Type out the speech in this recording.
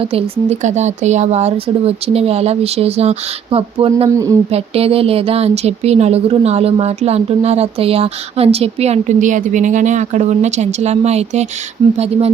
తెలిసింది కదా అత్తయ్య, వారసుడు వచ్చిన వేళ విశేషం, పప్పు అన్నం పెట్టేదే లేదా అని చెప్పి నలుగురు నాలుగు మాటలు అంటున్నారు అత్తయ్య అని చెప్పి అంటుంది. అది వినగానే అక్కడ ఉన్న చంచలమ్మ అయితే 10 మంది.